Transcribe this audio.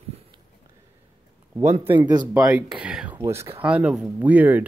One thing, this bike was kind of weird.